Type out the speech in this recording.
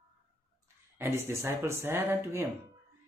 And his disciples said unto him,